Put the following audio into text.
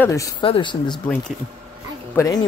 There's feathers in this blanket. But anyway.